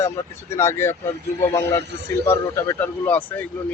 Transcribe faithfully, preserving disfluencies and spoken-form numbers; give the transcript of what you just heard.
আমরা কিছুদিন আগে আপনার যুব বাংলার যে সিলভার রোটাভেটরগুলো আছে, এগুলো।